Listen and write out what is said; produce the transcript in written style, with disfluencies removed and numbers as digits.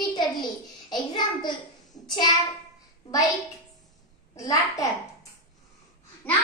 Repeatedly. Example, chair, bike, laptop. Now